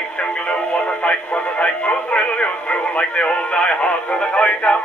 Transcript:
And glue, what a sight, what a sight to thrill you through, like the old die hard with a toy.